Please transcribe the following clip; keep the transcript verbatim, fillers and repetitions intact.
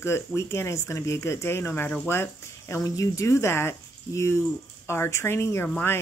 Good weekend. It's gonna be a good day no matter what. And when you do that, you are training your mind.